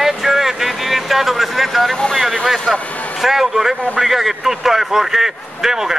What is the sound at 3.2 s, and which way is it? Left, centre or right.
Speech, centre.